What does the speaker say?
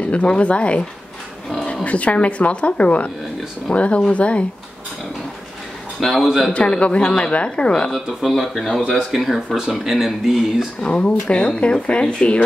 Where was I? Was trying to make small talk or what? Yeah, I guess so. Where the hell was I? I don't know. No, I was at trying to go behind my back or what? I was at the Foot Locker and I was asking her for some NMDs. Oh, okay. I see you.